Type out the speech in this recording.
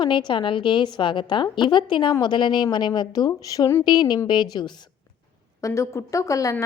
ಮನೆ ಚಾನಲ್ಗೆ ಸ್ವಾಗತ. ಇವತ್ತಿನ ಮೊದಲನೇ ಮನೆಮದ್ದು ಶುಂಠಿ ನಿಂಬೆ ಜ್ಯೂಸ್. ಒಂದು ಕುಟ್ಟೋ ಕಲ್ಲನ್ನು.